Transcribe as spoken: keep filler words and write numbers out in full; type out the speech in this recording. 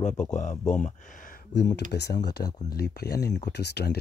Hapa kwa boma. Huyu mtu pesa yangu hataka kunilipa. Yaani niko tu stranded.